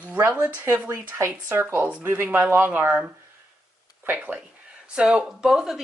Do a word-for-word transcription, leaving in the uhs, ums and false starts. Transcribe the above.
Relatively tight circles, moving my long arm quickly. So both of